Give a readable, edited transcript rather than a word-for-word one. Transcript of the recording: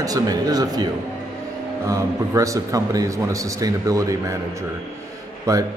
So many, there's a few. Progressive companies want a sustainability manager, but